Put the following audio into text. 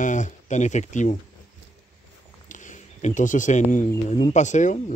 tan efectivo. Entonces en un paseo,